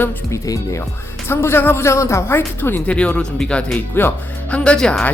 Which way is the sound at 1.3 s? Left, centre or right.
Left.